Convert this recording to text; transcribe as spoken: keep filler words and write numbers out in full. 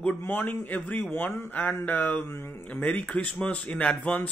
Good morning everyone and um, Merry Christmas in advance.